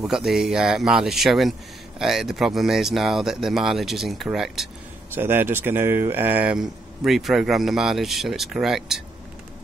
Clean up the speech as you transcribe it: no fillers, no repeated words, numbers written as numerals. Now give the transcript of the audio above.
We've got the mileage showing. The problem is now that the mileage is incorrect. So they're just going to reprogram the mileage so it's correct.